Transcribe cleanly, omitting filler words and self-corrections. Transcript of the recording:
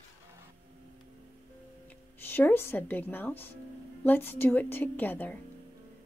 Sure, said Big Mouse. Let's do it together.